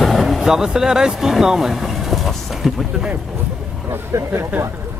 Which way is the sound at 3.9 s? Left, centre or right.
Right.